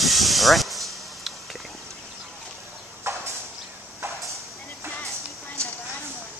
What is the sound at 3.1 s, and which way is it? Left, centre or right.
Clip-clop, right.